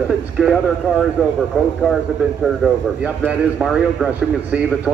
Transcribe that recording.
The other car is over. Both cars have been turned over. Yep, that is Mario Gresham. You can see the